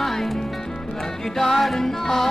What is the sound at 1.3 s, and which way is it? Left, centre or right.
Speech, centre.